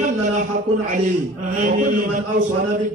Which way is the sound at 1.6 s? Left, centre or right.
Right.